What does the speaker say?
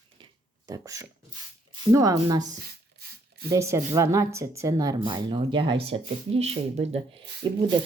Так що, ну, а в нас 10-12 це нормально. Одягайся тепліше і буде.